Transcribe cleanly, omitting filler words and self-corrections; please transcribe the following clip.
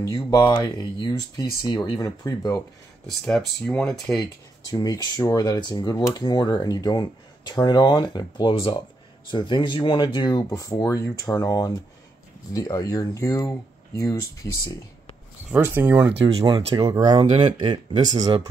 You buy a used PC or even a pre-built, the steps you want to take to make sure that it's in good working order and you don't turn it on and it blows up. So the things you want to do before you turn on your new used PC. The first thing you want to do is you want to take a look around in it. This is a